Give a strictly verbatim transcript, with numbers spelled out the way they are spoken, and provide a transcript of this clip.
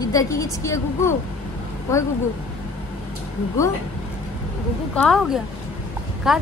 देखी किच किया गुग्गू, ओए गुग्गू, गुग्गू गुग्गू कहाँ हो गया? कहाँ?